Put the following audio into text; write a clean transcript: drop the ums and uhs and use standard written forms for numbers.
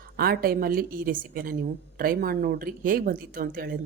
ಆ ಟೈಮಲ್ಲಿ ಈ ರೆಸಿಪಿಯನ್ನು ನೀವು ಟ್ರೈ ಮಾಡಿ ನೋಡಿರಿ, ಹೇಗೆ ಬಂದಿತ್ತು ಅಂತೇಳಿ.